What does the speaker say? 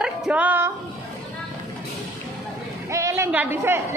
Rejo. Eling gak dhisik.